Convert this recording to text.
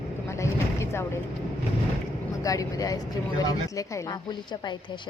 तुम्हालाही नक्कीच आवडेल. मग गाडीमध्ये आईस्क्रीम वगैरे घेतले खायला. माहुलीच्या पायथ्याशी.